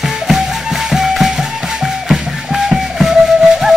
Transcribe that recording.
(no speech)